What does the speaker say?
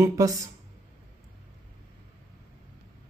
Limpas.